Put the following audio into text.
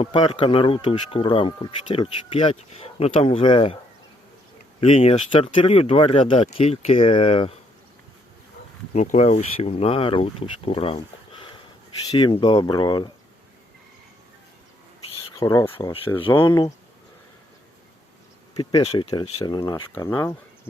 Парка на рутовську рамку 4 чи 5. Ну, там вже лінія стартерів, два ряда тільки нуклеусів на рутовську рамку. Всім доброго, хорошого сезону. Підписуйтеся на наш канал.